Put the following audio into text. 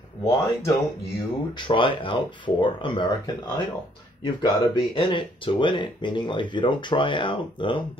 Why don't you try out for American Idol? You've got to be in it to win it, meaning like if you don't try out, no,